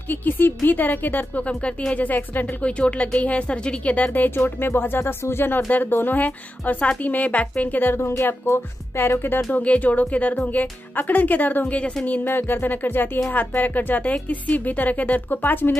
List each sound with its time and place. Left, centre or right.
0.1 s a woman's voice: left
2.8 s speech: centre
8.2 s a woman's voice: left
9.5 s speech: left
12.3 s a woman's voice: left